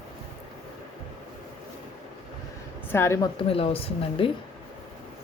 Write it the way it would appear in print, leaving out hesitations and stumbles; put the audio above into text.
శారీ మొత్తం ఇలా వస్తుందండి.